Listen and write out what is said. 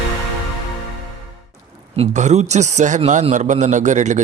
ભરૂચ શહેરના નર્મદાનગર એટલે કે